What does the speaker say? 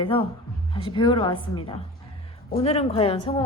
그래서 다시 배우러 왔습니다. 오늘은 과연 성공.